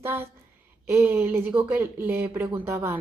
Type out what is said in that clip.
Les digo que le preguntaban.